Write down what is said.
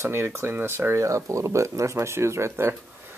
I need to clean this area up a little bit. And there's my shoes right there.